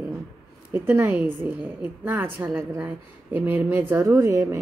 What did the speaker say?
इतना इजी है, इतना अच्छा लग रहा है ये मेरे में ज़रूर ये मैं।